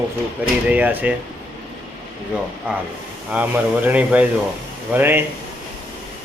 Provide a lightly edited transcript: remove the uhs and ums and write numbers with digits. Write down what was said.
શું કરી રહ્યા છે. જો આ અમારે વરણીભાઈ, જો વરણી.